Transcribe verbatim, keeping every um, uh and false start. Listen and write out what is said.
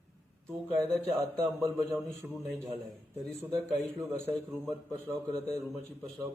तो कायद्याच्या आता अंमलबजावणी सुरू नाही झाला आहे, तरीसुद्धा काही लोक असा एक रुमर पसराव करत आहे, रुमरची पसराव.